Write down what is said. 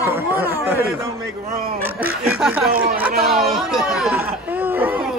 That don't make it wrong. It just go on and on.